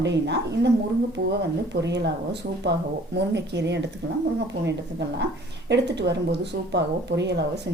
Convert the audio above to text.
அப்படின்னா இந்த முருங்கைப்பூவை வந்து பொரியலாகவோ சூப்பாகவோ, முருங்கைக்கீரையும் எடுத்துக்கலாம், முருங்கைப்பூவையும் எடுத்துக்கலாம். எடுத்துகிட்டு வரும்போது சூப்பாகவோ பொரியலாகவோ செஞ்சு.